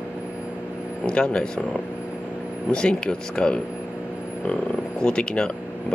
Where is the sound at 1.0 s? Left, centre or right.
Left.